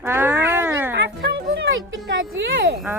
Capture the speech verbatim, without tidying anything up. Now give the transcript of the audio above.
아. 다 성공할 때까지. 아.